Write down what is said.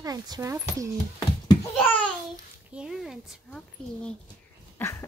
It's Rafi. Yeah, it's Rafi.